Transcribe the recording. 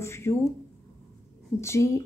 U G.